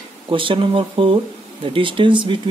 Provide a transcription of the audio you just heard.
Question number 4, the distance between